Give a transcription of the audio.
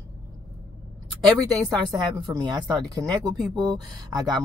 Everything starts to happen for me. I started to connect with people. I got